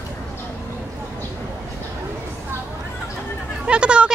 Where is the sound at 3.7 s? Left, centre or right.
Centre.